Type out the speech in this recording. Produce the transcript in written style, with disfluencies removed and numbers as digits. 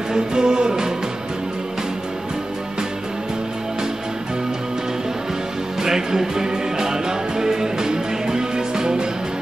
Futuro. Recupera la fe en ti mismo.